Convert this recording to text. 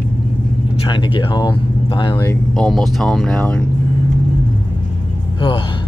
Trying to get home. Finally, almost home now, and oh.